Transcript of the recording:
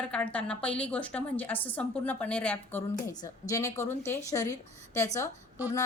काढताना पहिली गोष्ट म्हणजे असं संपूर्णपणे रॅप करून घ्यायचं, जेणेकरून ते शरीर त्याचं पूर्ण.